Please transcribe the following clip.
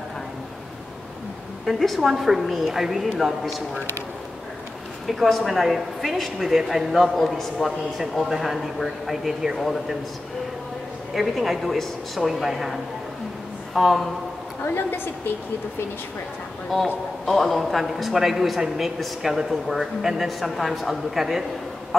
Time. And this one for me, I really love this work because when I finished with it, I love all these buttons and all the handiwork I did here, all of them. Everything I do is sewing by hand. How long does it take you to finish, for example? Oh, a long time, because what I do is I make the skeletal work and then sometimes I'll look at it.